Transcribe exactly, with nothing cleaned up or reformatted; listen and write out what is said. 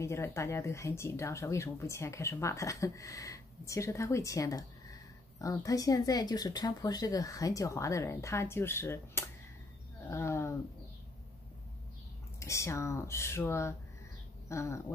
觉得大家都很紧张，说为什么不签？开始骂他。其实他会签的。嗯，他现在就是川普是个很狡猾的人，他就是，嗯，想说，嗯，我。